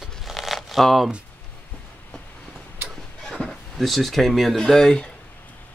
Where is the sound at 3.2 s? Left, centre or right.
Centre.